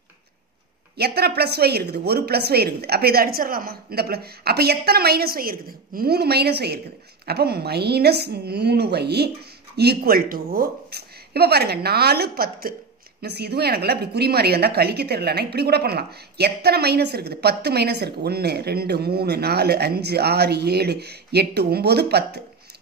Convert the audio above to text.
எத்தனை plus Y இருக்குது? ஒரு ப்ளஸ் ஒய் இருக்குது. அப்போ இதை அடிச்சிடலாமா? இந்த ப்ளஸ். அப்போ எத்தனை மைனஸ் ஒய் இருக்குது? 3 மைனஸ் ஒய் இருக்குது. அப்போ minus 3 Y equal to, இப்போ பாருங்க 4 10. மிஸ் இதுவும் எனக்கெல்லாம் இப்படி குறி மாறி வந்தால் கழிக்க தெரியலன்னா இப்படி கூட பண்ணலாம். எத்தனை மைனஸ் இருக்குது? 10 மைனஸ் இருக்குது. 1 2 3 4 5 6 7 8 9 10.